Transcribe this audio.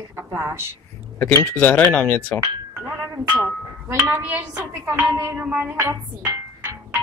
A pláž. Tak Jemčku, zahraj nám něco. No nevím co. Zajímavé je, že jsou ty kameny normálně hrací.